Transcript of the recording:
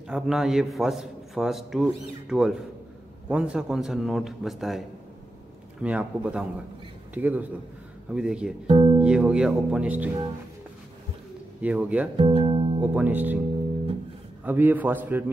अपना ये first to 12 कौन सा कौन सा नोट बजता है मैं आपको बताऊंगा, ठीक है दोस्तों। अभी देखिए ये हो गया ओपन स्ट्रिंग, ये हो गया ओपन स्ट्रिंग। अब ये फर्स्ट फ्रेट में।